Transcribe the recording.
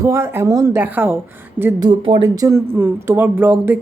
এমন দেখাও যে পরের জন তোমার ব্লগ।